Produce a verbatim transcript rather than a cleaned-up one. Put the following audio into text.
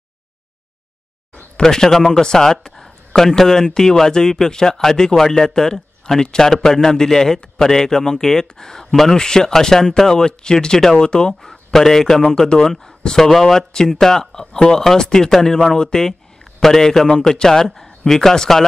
प्रश्न क्रमांक सात, कंठग्रंथी वाजवीपेक्षा अधिक वाढल्या तर, आणि चार परिणाम दिले आहेत. पर्याय क्रमांक एक, मनुष्य अशांत व चिडचिडा होतो. पर्याय क्रमांक दोन, स्वभावात चिंता व अस्थिरता निर्माण होते. पर्याय क्रमांक चार, विकास काळात.